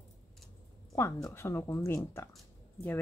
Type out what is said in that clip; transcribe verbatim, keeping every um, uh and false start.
Quando sono convinta di aver